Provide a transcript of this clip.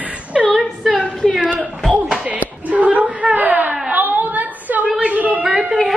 It looks so cute. Oh shit. The little hat. Oh, that's so They're like little birthday